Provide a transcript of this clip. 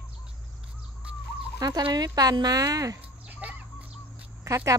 อ้าว ทำไมไม่ปั่นมา ขากลับ